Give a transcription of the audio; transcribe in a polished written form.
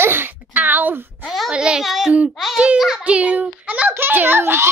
Ow. My leg. Do, do, do. I'm okay. Do,